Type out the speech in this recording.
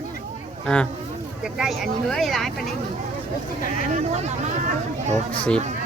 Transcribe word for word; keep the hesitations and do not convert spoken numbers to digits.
อ่ะ อยากได้อันนี้เฮ้ยร้ายไปไหนนี่ หกสิบ.